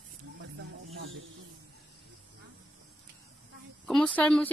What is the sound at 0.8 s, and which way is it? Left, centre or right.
Snake, right.